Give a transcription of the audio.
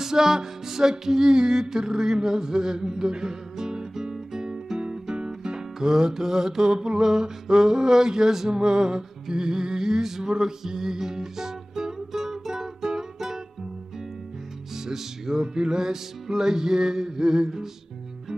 Σαν κίτρινα δέντρα κατά το πλάγιασμα της βροχής, σε σιωπηλές πλαγιές.